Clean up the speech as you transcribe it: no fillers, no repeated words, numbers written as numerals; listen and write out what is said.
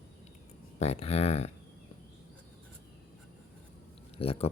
85 แล้วก็